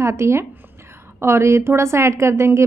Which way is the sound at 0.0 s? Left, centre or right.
Right.